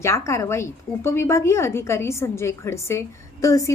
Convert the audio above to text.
या कारवाईत उपविभागीय अधिकारी संजय खडसे, तहसील.